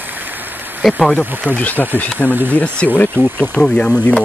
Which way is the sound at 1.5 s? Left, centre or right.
Left.